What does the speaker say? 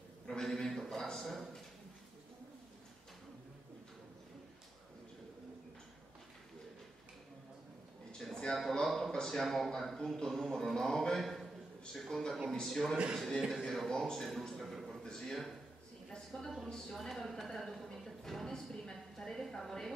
Provvedimento passa. Licenziato l'8, passiamo al punto numero 9, seconda commissione, Presidente Pierobon, se illustra per cortesia. Sì, la seconda commissione, valutata la documentazione, esprime parere favorevole.